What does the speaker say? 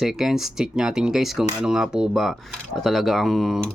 Seconds, check natin guys kung ano nga po ba talaga ang